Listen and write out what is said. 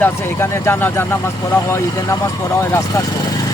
আছে, এখানে জানাজার নামাজ পড়া হয়, ঈদের নামাজ পড়া হয়, রাস্তা সহ।